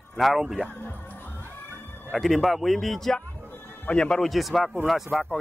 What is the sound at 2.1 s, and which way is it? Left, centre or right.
Speech, centre.